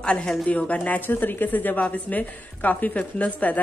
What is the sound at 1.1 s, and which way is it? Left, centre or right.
A woman's voice, left.